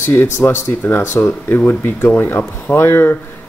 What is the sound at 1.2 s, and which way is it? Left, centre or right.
Speech, left.